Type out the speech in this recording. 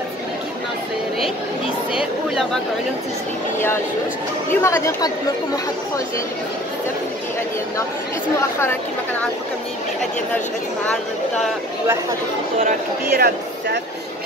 مكيد ناصيري، lycée أولى باك علوم تجريبية جوج. اليوم غادي نقدم لكم واحد projet اللي مفيد بزاف للبيئة ديالنا، حيت مؤخرا كما كنعرفوا كاملين البيئة ديالنا رجعت معرضه لواحد الخطورة كبيرة بزاف.